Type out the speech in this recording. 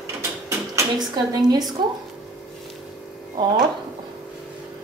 Mix कर देंगे इसको और।